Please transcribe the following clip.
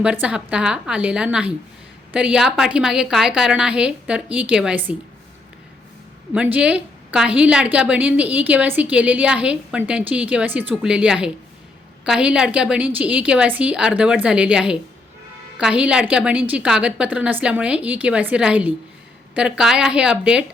नोव्हेंबरचा हप्ता हा आलेला नाही. तर या पाठीमागे काय कारण आहे? तर eKYC. म्हणजे काही लाडक्या बहिणींनी eKYC केलेली आहे, पण त्यांची eKYC चुकलेली आहे. काही लाडक्या बहिणींची eKYC अर्धवट झालेली आहे. काही लाडक्या बहिणींची कागदपत्र नसल्यामुळे eKYC राहिली. तर काय आहे अपडेट?